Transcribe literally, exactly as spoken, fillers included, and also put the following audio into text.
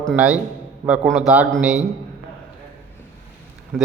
নাই বা কোনো দাগ নেই।